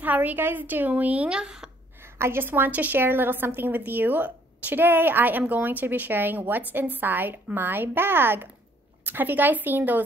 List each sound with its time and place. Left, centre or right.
0.0 s a woman's voice: right
2.1 s a woman's voice: right